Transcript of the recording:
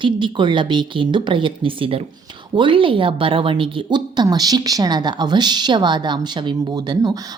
ತಿದ್ದಿಕೊಳ್ಳಬೇಕೆಂದು ಪ್ರಯತ್ನಿಸಿದರು. ಒಳ್ಳೆಯ ಬರವಣಿಗೆ ಉತ್ತಮ ಶಿಕ್ಷಣದ ಅವಶ್ಯವಾದ ಅಂಶವೆಂಬುದನ್ನು.